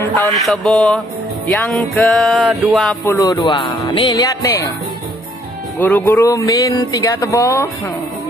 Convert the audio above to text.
Tahun Tebo yang ke-22. Nih lihat nih. Guru-guru Min 3 Tebo.